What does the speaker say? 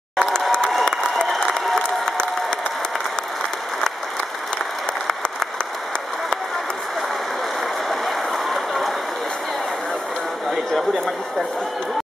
Teda bude magisterský studium?